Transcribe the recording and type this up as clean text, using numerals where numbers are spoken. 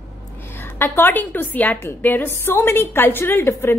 According to Seattle, there is so many cultural differences.